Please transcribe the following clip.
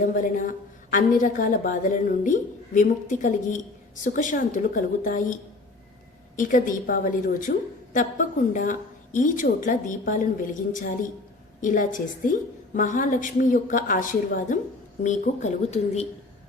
వలన అన్ని రకాల బాధల నుండి విముక్తి కలిగి సుఖశాంతులు కలుగుతాయి. ఇక దీపావళి రోజు తప్పకుండా ఈ చోట్ల దీపాలను వెలిగించాలి. ఇలా చేస్తే మహాలక్ష్మి యొక్క ఆశీర్వాదం మీకు కలుగుతుంది.